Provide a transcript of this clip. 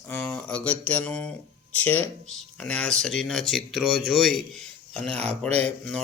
અગત્યનું છે અને આ શરીરના ચિત્રો જોઈ અને આપણે.